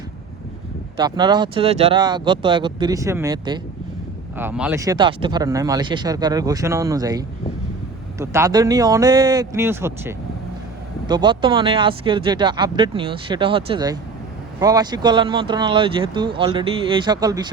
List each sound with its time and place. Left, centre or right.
0.9 s speech: centre